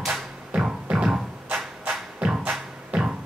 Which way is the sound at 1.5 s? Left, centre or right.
Right.